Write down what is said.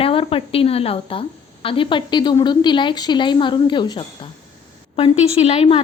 त्यावर पट्टी न लावता आधी पट्टी दुमडून तिला एक शिलाई मारून घेऊ शकता, पण ती शिलाई.